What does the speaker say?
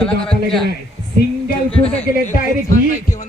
Single पूर्ण केले, direct hit.